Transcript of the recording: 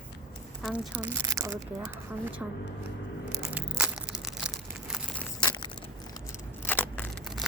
당첨 까볼게요. 당첨.